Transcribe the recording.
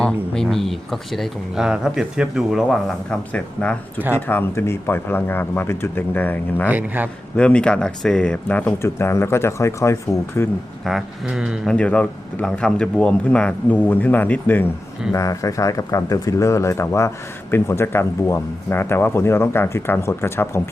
ไม่มี ไม่มีก็คือจะได้ตรงนี้ ถ้าเปรียบเทียบดูระหว่างหลังทำเสร็จนะ จุดที่ทำจะมีปล่อยพลังงานออกมาเป็นจุดแดงๆ เห็นไหม เห็นครับ เริ่มมีการอักเสบนะตรงจุดนั้นแล้วก็จะค่อยๆฟูขึ้นนะ อืม งั้นเดี๋ยวเราหลังทำจะบวมขึ้นมานูนขึ้นมานิดนึงนะคล้ายๆกับการเติมฟิลเลอร์เลย แต่ว่าเป็นผลจากการบวมนะแต่ว่าผลที่เราต้องการคือการหดกระชับของ